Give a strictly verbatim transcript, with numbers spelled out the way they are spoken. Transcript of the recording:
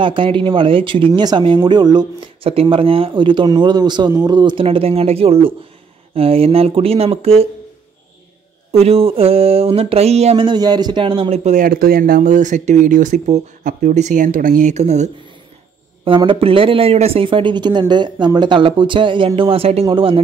ആക്കാനായിട്ട് ഇനി വളരെ ചുരുങ്ങിയ സമയം കൂടി ഉള്ളൂ. സത്യം പറഞ്ഞാൽ ഒരു തൊണ്ണൂറ് ദിവസമോ നൂറ് ദിവസത്തിനടുത്ത് എങ്ങാണ്ടൊക്കെ ഉള്ളൂ. എന്നാൽ കൂടി നമുക്ക് ഒരു ഒന്ന് ട്രൈ ചെയ്യാമെന്ന് വിചാരിച്ചിട്ടാണ് നമ്മളിപ്പോൾ അടുത്ത രണ്ടാമത് സെറ്റ് വീഡിയോസ് ഇപ്പോൾ അപ്ലോഡ് ചെയ്യാൻ തുടങ്ങിയേക്കുന്നത്. അപ്പോൾ നമ്മുടെ പിള്ളേരെല്ലാവരും ഇവിടെ സേഫായിട്ട് ഇരിക്കുന്നുണ്ട്. നമ്മുടെ തള്ളപ്പൂച്ച രണ്ട് മാസമായിട്ട് ഇങ്ങോട്ട് വന്നിട്ട്.